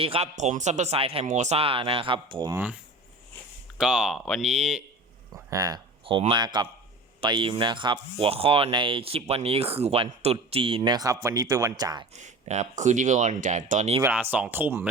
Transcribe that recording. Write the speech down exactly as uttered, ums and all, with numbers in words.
ดีครับผมซัปเปอร์ไซไทโมซ่านะครับผม ก็วันนี้ อ่าผมมากับธีมนะครับ หัวข้อในคลิปวันนี้คือวันตรุษจีนนะครับ วันนี้เป็นวันจ่ายนะครับคืนนี้เป็นวันจ่ายตอนนี้เวลาสองทุ่ม